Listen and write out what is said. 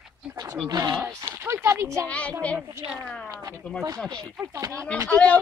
To znáš? Pojď tady, Ne, neznám. To máš snazší. Pojď tady. Ale.